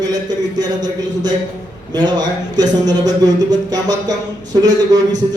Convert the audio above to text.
गेल्यात तरी 13 तारखेला सुद्धा एक मेळावा आहे, त्या संदर्भात बी होते. पण कामात काम सगळे जे ओबीसीचं.